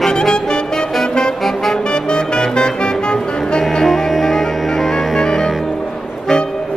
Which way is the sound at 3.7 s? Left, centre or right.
Centre.